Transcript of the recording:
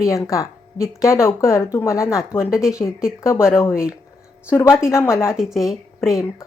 प्रियंका, जितक्या लवकर तू मला नातवंड देशील तितकं बरं होईल. सुरुवातीला मला तिचे प्रेम.